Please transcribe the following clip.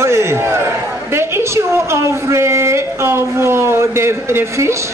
The issue of the fish.